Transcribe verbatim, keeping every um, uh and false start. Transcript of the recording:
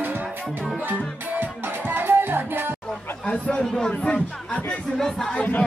I swear to God, see, I think she lost her I D.